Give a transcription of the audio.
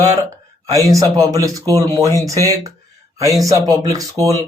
Ahimsa public school Mohin Shaikh, Ahimsa public school.